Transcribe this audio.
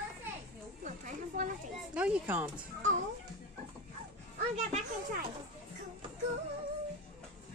Look, I have one of these. No, you can't. Oh. I'll get back inside. Go, go.